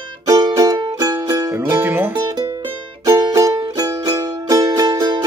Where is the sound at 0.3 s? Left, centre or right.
Right.